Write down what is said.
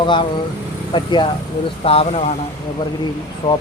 പോകാൻ പറ്റിയ ഒരു സ്ഥാപനമാണ് എവർഗ്രീൻ ഷോപ്പ്.